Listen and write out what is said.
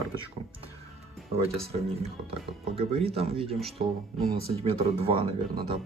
Карточку. Давайте сравним их вот так вот по габаритам. Видим, что, ну, на сантиметра 2, наверное, да,